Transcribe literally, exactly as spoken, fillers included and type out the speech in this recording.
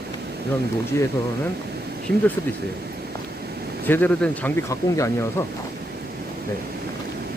이런 노지에서는 힘들 수도 있어요. 제대로 된 장비 갖고 온 게 아니어서. 네.